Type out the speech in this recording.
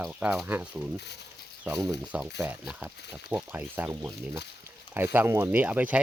950 2128 นะครับพวกไผ่ซางหม่นนี่เนาะไผ่ซางหม่นนี้เอาไปใช้